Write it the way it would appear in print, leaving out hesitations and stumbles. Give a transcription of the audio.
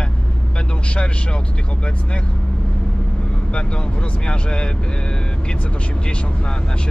Będą szersze od tych obecnych. Będą w rozmiarze 580 na